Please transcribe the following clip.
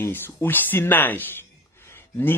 Isso. Os sinais.